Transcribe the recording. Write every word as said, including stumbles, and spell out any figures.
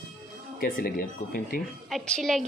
कैसी लगी आपको पेंटिंग? अच्छी लगी।